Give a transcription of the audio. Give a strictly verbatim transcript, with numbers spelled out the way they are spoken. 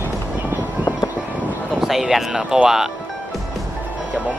เราต้องใส่แว่นนะเพราะว่า จะบ่